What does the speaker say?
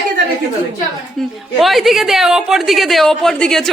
ওই দিকে দে, ওপর দিকে দে, ওপর দিকে।